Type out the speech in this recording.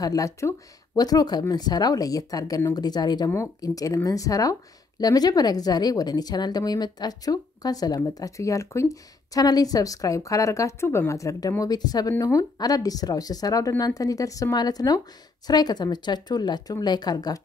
አላችሁ። ወትሮ ከምንሰራው ለየት አድርገን ነው እንግዲህ ዛሬ ደግሞ ቅንጬን የምንሰራው። ለመጀመሪያ ጊዜ ዛሬ ወደ እኔ ቻናል ደግሞ የመጣችሁ እንኳን ሰላም መጣችሁ እያልኩኝ ቻናሌን subscribe ካላደርጋችሁ በማድረግ ደግሞ ቤተሰብ እንሁን። አዳዲስ ስራዎች ስሰራ ወደ እናንተ እንዲደርስ ማለት ነው። ስራዬ ከተመቻችሁ ሁላችሁም like አድርጋችሁ።